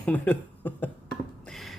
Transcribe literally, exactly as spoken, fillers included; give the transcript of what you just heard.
ไม่รู้